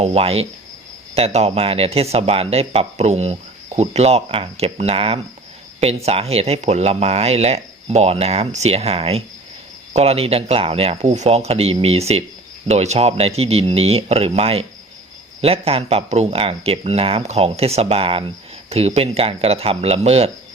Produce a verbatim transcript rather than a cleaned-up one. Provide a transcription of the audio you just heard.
ไว้ แต่ต่อมาเนี่ยเทศบาลได้ปรับปรุงขุดลอกอ่างเก็บน้ำเป็นสาเหตุให้ผลไม้และบ่อน้ำเสียหาย กรณีดังกล่าวเนี่ยผู้ฟ้องคดีมีสิทธิ์โดยชอบในที่ดินนี้หรือไม่ และการปรับปรุงอ่างเก็บน้ำของเทศบาล ถือเป็นการกระทำละเมิด